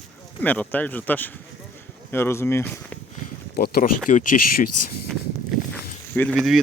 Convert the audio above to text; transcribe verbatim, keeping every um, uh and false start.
Міротель вже теж, я розумію, потрошки очищується від відвідувачів.